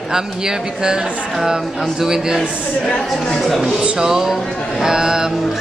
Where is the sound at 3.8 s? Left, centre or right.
Right.